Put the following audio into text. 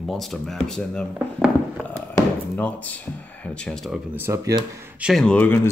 Monster maps in them. I have not had a chance to open this up yet. Shane Logan is.